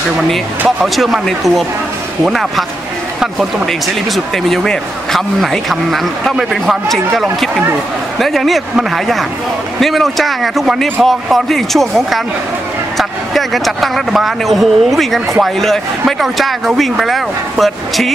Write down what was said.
ในวันนี้เพราะเขาเชื่อมั่นในตัวหัวหน้าพรรคท่านพลตำรวจเอกเสรีพิสุทธิ์เตมียเวทคำไหนคำนั้นถ้าไม่เป็นความจริงก็ลองคิดกันดูและอย่างนี้มันหายากนี่ไม่ต้องจ้างอะทุกวันนี้พอตอนที่ช่วงของการ จัดแย่งกันจัดตั้งรัฐบาลเนี่ยโอ้โหวิ่งกันไขว่เลยไม่ต้องจ้างก็วิ่งไปแล้วเปิดชี้